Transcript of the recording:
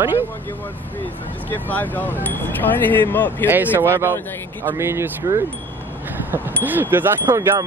Buy one, get one free, so just get $5. I'm trying to hit him up. Hey, so what about, are me and you screwed? Because I don't got